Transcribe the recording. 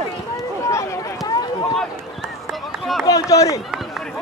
Go, Jody.